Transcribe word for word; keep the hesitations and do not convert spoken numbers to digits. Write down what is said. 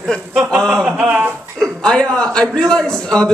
Um, I, uh, I realized uh,